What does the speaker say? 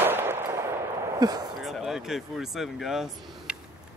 Check out the AK-47, guys.